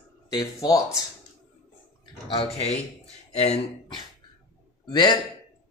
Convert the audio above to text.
They fought. Okay, and when